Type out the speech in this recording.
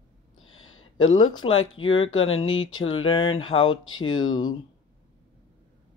It looks like you're going to need to learn how to.